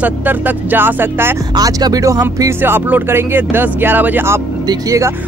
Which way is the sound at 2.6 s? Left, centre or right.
Right.